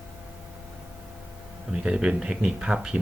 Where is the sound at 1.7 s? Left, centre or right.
Centre.